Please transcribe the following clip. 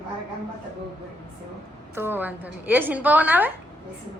મારા ગામમાં તો બહુ ગરમી છે હો. તો વાંધો નહીં. એસી પવન આવે. એસી.